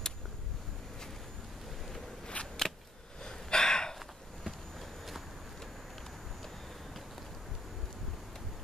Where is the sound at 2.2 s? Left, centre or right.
Centre.